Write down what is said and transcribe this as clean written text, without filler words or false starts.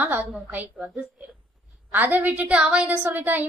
அது உன் கைக்கு வந்து சேரும். அதை விட்டுட்டு அவன் இதை சொல்லிட்டான்,